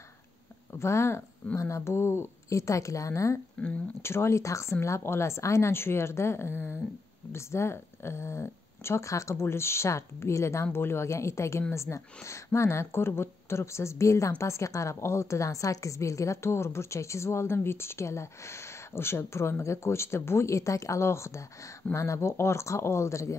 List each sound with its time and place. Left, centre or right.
0.7 s a woman's voice: left
3.6 s speech: centre
4.0 s a woman's voice: left